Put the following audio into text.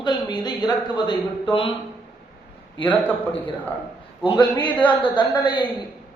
உங்கள் மீது இறக்குவதை விட்டும் இறக்கப்படுகிறான். உங்கள் மீது அந்த தண்டனையை